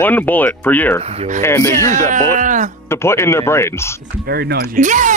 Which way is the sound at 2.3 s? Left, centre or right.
Right.